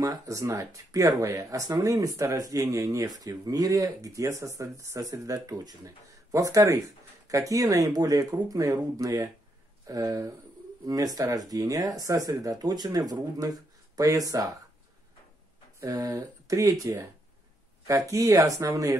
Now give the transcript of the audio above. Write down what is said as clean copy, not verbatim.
Знать. Первое. Основные месторождения нефти в мире, где сосредоточены. Во-вторых, какие наиболее крупные рудные месторождения сосредоточены в рудных поясах. Третье. Какие основные